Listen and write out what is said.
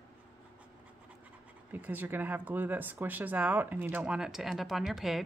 because you're going to have glue that squishes out and you don't want it to end up on your page.